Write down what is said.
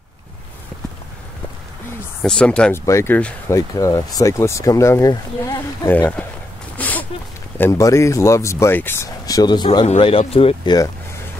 And sometimes bikers, like cyclists, come down here. Yeah. Yeah. And Buddy loves bikes. She'll just run right up to it. Yeah.